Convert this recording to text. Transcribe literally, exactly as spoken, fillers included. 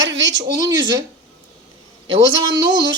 Her veç onun yüzü. E o zaman ne olur?